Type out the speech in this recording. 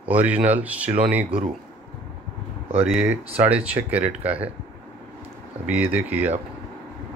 Original सिलोनी गुरु, और ये 6.5 carat का है। अभी ये देखिए आप।